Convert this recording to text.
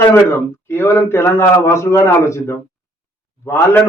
పెడదాం, కేవలం తెలంగాణ వాసులుగానే ఆలోచిద్దాం. వాళ్ళను.